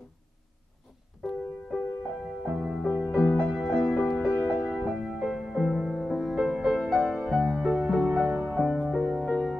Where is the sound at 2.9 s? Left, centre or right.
Left.